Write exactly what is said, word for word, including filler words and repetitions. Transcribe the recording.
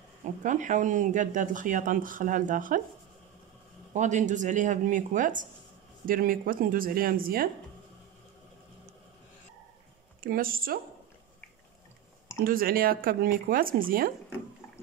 هكا نحاول نقاد هاد الخياطة ندخلها لداخل، وغادي ندوز عليها بالمكوات، ندير المكوات ندوز عليها مزيان كما شفتوا، ندوز عليها هكا بالمكوات مزيان.